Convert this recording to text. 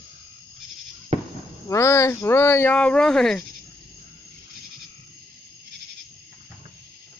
Run, run, y'all, run.